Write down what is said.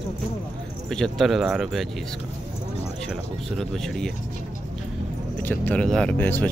75,000 रुपये जी इसका। माशाल्लाह खूबसूरत बछड़ी है, 75,000 रुपये इस।